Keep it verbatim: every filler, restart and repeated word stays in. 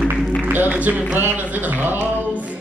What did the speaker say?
Elder Jimmy Brown is in the house.